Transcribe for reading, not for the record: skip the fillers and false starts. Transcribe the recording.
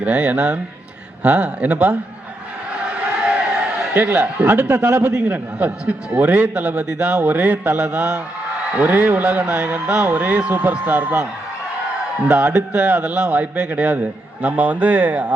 ஏன்னா என்னப்பா கேட்கல? அடுத்த தளபதிங்கிறாங்க. ஒரே தளபதி தான், ஒரே தலை தான், ஒரே உலக நாயகன் தான், ஒரே சூப்பர் ஸ்டார் தான். இந்த அடுத்த அதெல்லாம் வாய்ப்பே கிடையாது. நம்ம வந்து.